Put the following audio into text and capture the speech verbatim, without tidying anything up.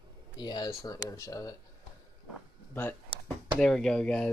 Yeah, it's not gonna show it. But there we go, guys.